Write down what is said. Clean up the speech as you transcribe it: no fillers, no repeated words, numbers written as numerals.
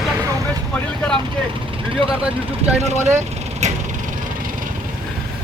उमेश पडिलकर आमचे व्हिडिओ करतात युट्यूब चॅनलवाले.